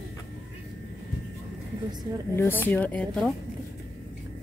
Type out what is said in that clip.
لوسيور اترو.